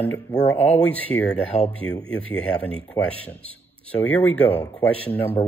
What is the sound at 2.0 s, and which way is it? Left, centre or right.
Speech, centre.